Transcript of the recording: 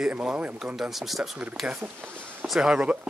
Here in Malawi, I'm going down some steps, I'm going to be careful. Say hi, Robert.